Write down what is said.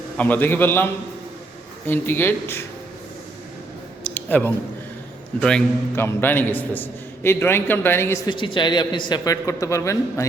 আমরা দেখে ফেললাম এন্ট্রি গেট এবং drawing cum dining space. এই drawing cum dining স্পেসটি চাইলে আপনি সেপারেট করতে পারবেন, মানে।